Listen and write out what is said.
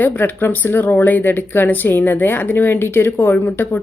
Bread ക്രംസിൽ role ചെയ്തെടുക്കുകയാണ് ചെയ്യുന്നത്. അതിന് വേണ്ടിയിട്ട് ഒരു കോഴിമുട്ട.